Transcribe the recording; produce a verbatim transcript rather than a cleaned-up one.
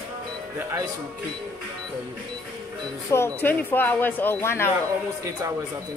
The ice will keep for you. For twenty-four hours or one hour? Yeah, almost eight hours, I think.